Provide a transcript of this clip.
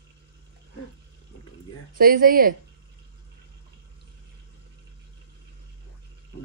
सही सही है।